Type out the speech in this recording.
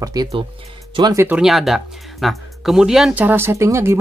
Seperti itu. Cuman fiturnya ada. Nah, kemudian cara settingnya gimana?